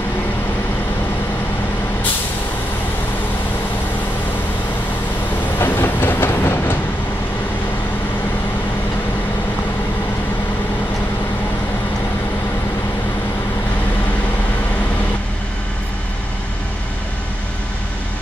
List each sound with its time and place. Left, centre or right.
5.6 s train: left